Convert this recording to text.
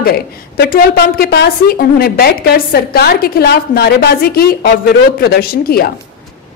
गए। Petrol pump के पास ही उन्होंने बैठकर सरकार के खिलाफ नारेबाजी की और विरोध प्रदर्शन किया।